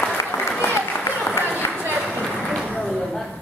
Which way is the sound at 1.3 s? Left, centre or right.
Right.